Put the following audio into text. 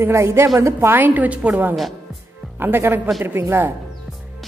இதே வந்து பாயிண்ட் வச்சு போடுவாங்க, அந்த கணக்கு பார்த்துருப்பீங்களா?